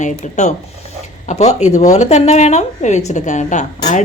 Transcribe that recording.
കേട്ടോ. അപ്പോൾ ഇതുപോലെ തന്നെ വേണം വേവിച്ചെടുക്കാൻ കേട്ടോ.